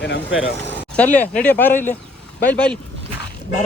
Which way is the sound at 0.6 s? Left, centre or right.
Centre.